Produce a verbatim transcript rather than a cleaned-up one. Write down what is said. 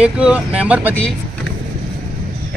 एक मेंबर पति।